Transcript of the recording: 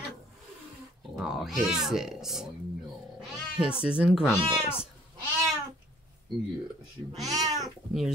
Oh, hisses. I know. Hisses and grumbles. Yes, you're beautiful. You're